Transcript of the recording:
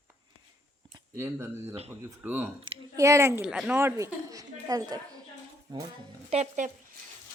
ಏನು ತಂದಿದ್ದೀರಪ್ಪ ಗಿಫ್ಟು? ಹೇಳಂಗಿಲ್ಲ, ನೋಡ್ಬೇಕು ಹೇಳ್ತೇವೆ. ನೋಡ್ತೀನಿ. Tape tape.